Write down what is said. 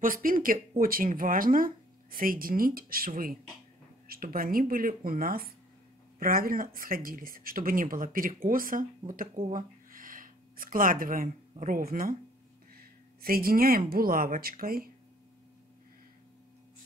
По спинке очень важно соединить швы, чтобы они были у нас правильно сходились, чтобы не было перекоса вот такого. Складываем ровно, соединяем булавочкой.